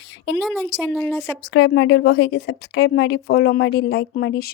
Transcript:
ಇನ್ನು ನನ್ನ ಚಾನಲ್ನ ಸಬ್ಸ್ಕ್ರೈಬ್ ಮಾಡಿಲ್ವೋ ಹೇಗೆ ಸಬ್ಸ್ಕ್ರೈಬ್ ಮಾಡಿ, ಫಾಲೋ ಮಾಡಿ, ಲೈಕ್ ಮಾಡಿ.